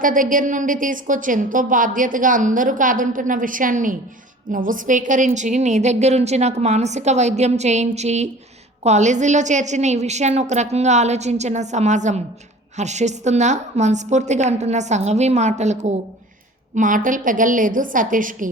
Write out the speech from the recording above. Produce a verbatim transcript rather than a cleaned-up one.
దగ్గర నుండి తీసుకొచ్చి ఎంతో బాధ్యతగా అందరూ కాదంటున్న విషయాన్ని నువ్వు స్వీకరించి నీ దగ్గరుంచి నాకు మానసిక వైద్యం చేయించి కాలేజీలో చేర్చిన ఈ విషయాన్ని ఒక రకంగా ఆలోచించిన సమాజం హర్షిస్తుందా? మనస్ఫూర్తిగా అంటున్న సంఘవి మాటలకు మాటలు పెగల్లేదు సతీష్కి.